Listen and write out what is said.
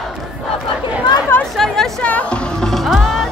Mustafa Kemal Paşa yaşa.